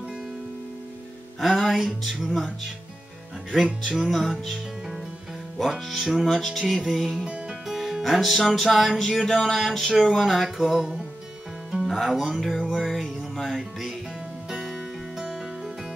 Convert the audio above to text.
And I eat too much, I drink too much, watch too much TV, and sometimes you don't answer when I call, and I wonder where you might be.